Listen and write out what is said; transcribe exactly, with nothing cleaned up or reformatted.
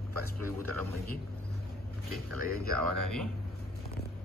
Empat sepuluh ribu tak lama lagi. Okey, kalau layan je Awana ni.